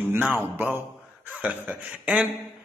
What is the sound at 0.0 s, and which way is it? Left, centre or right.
A man's voice, right.